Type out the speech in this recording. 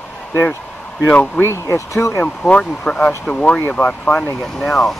There's, you know, it's too important for us to worry about funding it now.